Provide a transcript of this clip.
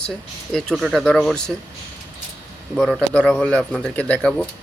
এই ছোটোটা ধরা পড়ছে, বড়টা ধরা হলে আপনাদেরকে দেখাবো।